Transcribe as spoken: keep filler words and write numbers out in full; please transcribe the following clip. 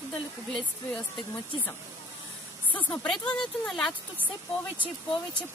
Далекогледство и астигматизъм. С напредването на лятото все повече и повече.